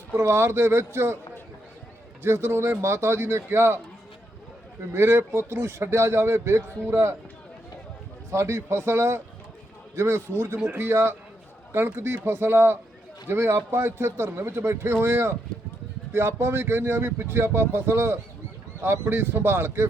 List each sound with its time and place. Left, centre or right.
0.2 s speech: right
2.2 s speech: right
4.9 s speech: right
8.3 s speech: right